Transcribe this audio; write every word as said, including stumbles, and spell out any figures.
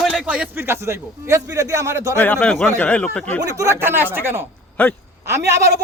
হইলে কয় এসপির কাছে যাইবো, এসপি রে দিয়ে আমারে ধরা। এই, আপনার ঘোরান কেন? এই লোকটা কি? উনি তুরাগ থানায় আসছে কেন? হেই। আমি আবার।